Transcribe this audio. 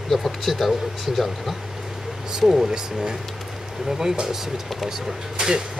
じゃあパクチータ死んじゃうのかな。そうですね。ドラゴン以外は全て破壊する。で、